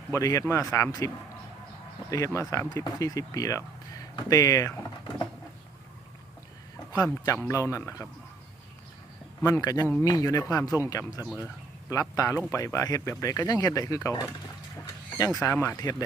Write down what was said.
บ่ได้เฮ็ดมา 30 บ่ได้เฮ็ดมา 30 40 ปีแล้ว แต่ความจำเหล่านั้นนะครับ มันก็ยังมีอยู่ในความทรงจำเสมอ หลับตาลงไปว่าเฮ็ดแบบใดก็ยังเฮ็ดได้คือเก่าครับ ยังสามารถเฮ็ดได้